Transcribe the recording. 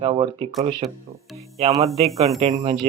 वरती करू शकतो. यामध्ये कंटेंट म्हणजे.